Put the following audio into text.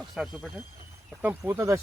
ఒకసారి చూపెట్టండి. మొత్తం పూత దశ.